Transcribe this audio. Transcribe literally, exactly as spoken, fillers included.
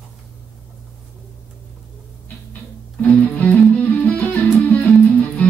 (no speech)